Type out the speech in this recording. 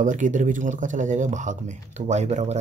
बराबर के इधर भेजूंगा तो क्या चला जाएगा भाग में, तो y बराबर।